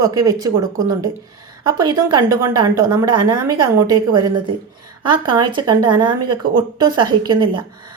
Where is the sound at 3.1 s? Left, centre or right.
Right.